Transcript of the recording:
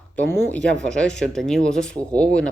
Тому я вважаю, що Даніло заслуговує на